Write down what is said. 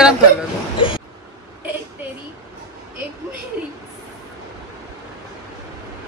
एक तेरी एक मेरी.